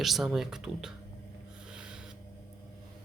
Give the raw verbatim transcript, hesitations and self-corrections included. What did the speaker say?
Ж саме, як тут.